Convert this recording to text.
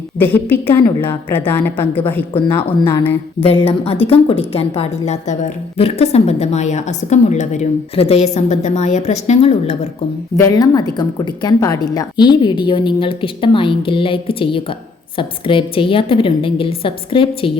ദഹിപ്പിക്കാനുള്ള പ്രധാന പങ്ക് വഹിക്കുന്ന ഒന്നാണ്. വെള്ളം അധികം കുടിക്കാൻ പാടില്ലാത്തവർ, വൃക്ക സംബന്ധമായ അസുഖമുള്ളവരും ഹൃദയ സംബന്ധമായ പ്രശ്നങ്ങൾ ഉള്ളവർക്കും വെള്ളം അധികം കുടിക്കാൻ പാടില്ല. ഈ വീഡിയോ നിങ്ങൾക്കിഷ്ടമായെങ്കിൽ ലൈക്ക് ചെയ്യുക. സബ്സ്ക്രൈബ് ചെയ്യാത്തവരുണ്ടെങ്കിൽ സബ്സ്ക്രൈബ് ചെയ്യുക.